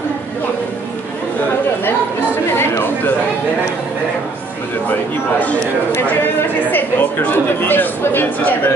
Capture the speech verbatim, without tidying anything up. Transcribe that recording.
Hold on then, just a minute. Jeg opdagede. Men det var ikke i vores And do you remember what I said? Og kan du se, det ligner, det, det skal være.